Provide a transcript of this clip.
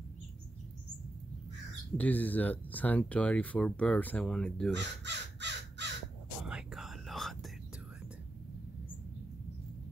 This is a sanctuary for birds I want to do. Oh my god, look how they do it.